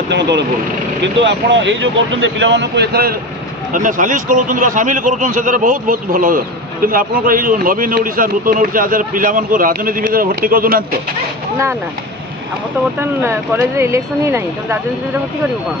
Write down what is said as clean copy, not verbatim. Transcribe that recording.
ତରଫରୁ। କିନ୍ତୁ ଆପଣ ଏଇ ଯେଉଁ କରୁଛନ୍ତି, ପିଲାମାନଙ୍କୁ ଏଥିରେ ଆମେ ସାଲିସ କରୁଛନ୍ତି ବା ସାମିଲ କରୁଛନ୍ତି, ସେଥିରେ ବହୁତ ବହୁତ ଭଲ। କିନ୍ତୁ ଆପଣଙ୍କର ଏଇ ଯେଉଁ ନବୀନ ଓଡ଼ିଶା, ନୂତନ ଓଡ଼ିଶା, ଆଜିର ପିଲାମାନଙ୍କୁ ରାଜନୀତି ଭିତରେ ଭର୍ତ୍ତି କରିଦେଉନାହାନ୍ତି ତ? ନା ନା, ଆମର ତ ବର୍ତ୍ତମାନ କଲେଜରେ ଇଲେକ୍ସନ୍ ହିଁ ନାହିଁ, ତେଣୁ ରାଜନୀତି ଭିତରେ ଭର୍ତ୍ତି କରିବୁ କ'ଣ?